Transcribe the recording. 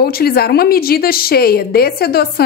Vou utilizar uma medida cheia desse adoçante.